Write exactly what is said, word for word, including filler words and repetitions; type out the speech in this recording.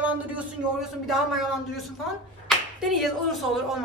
Mayalandırıyorsun, yoğuruyorsun, bir daha mayalandırıyorsun falan. Deneyeceğiz. Olursa olur, olmazsa.